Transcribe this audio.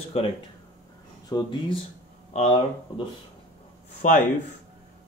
Correct. So these are the five.